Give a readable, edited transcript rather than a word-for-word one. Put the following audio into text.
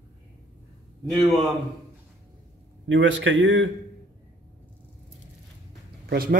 New SKU. Press